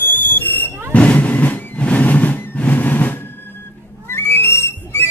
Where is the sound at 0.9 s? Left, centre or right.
Left.